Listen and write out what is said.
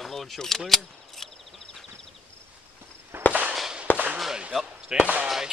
Unload and show clear. Trigger ready. Yep. Stand by.